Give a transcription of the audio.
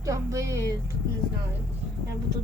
Я би тут не знаю. Я би тут.